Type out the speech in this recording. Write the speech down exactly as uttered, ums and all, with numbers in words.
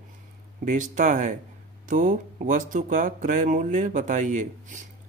बेचता है, तो वस्तु का क्रय मूल्य बताइए।